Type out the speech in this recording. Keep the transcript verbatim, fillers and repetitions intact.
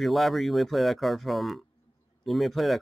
Your library, you may play that card from. You may play that.